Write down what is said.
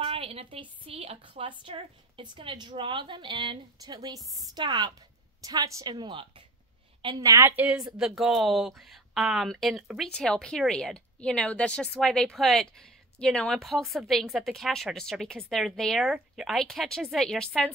And if they see a cluster, it's going to draw them in to at least stop, touch, and look. And that is the goal in retail, period. You know, that's just why they put, you know, impulsive things at the cash register, because they're there. Your eye catches it, your sense.